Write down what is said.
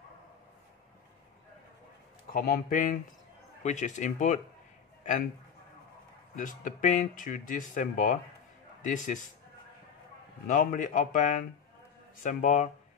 Common pin, which is input, and this the pin to this symbol. This is normally open symbol.